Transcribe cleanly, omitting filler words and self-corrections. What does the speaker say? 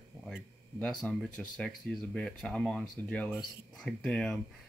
Like, that son bitch is sexy as a bitch. I'm honestly jealous. Like, damn.